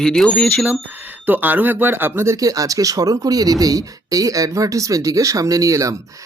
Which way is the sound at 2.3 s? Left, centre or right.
Right.